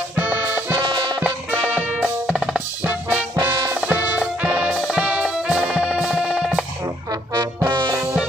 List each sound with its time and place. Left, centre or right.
0.2 s music: right
2.0 s music: centre
2.8 s music: right; by 6.6 s centre
7.6 s music: right